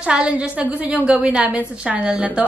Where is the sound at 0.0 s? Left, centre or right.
Centre.